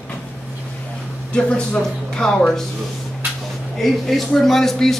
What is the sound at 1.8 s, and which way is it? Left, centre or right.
Speech, centre.